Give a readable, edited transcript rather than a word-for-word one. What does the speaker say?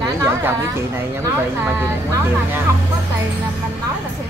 Nghĩ vợ chồng với chị này nha quý vị, nhưng mà chị này không có chịu nha. Không có tiền là mình nói là thì.